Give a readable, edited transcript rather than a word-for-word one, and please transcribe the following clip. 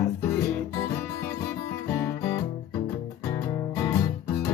I say.